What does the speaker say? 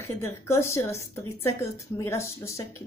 חדר כושר, לעשות ריצה כזאת מהירה 3 קילומטר.